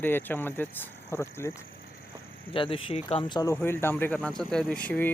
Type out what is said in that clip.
याच्यामध्येच रुतलेत. ज्या दिवशी काम चालू होईल डांबरीकरणाचं, त्या दिवशी.